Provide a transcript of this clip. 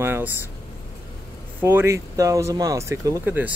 Miles. 40,000 miles. Take a look at this.